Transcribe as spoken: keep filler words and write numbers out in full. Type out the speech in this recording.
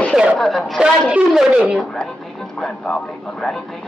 Two. So I have two more than you. Granny Pig and Grandpa Pig, Granny Pig.